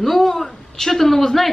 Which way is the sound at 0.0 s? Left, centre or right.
Centre.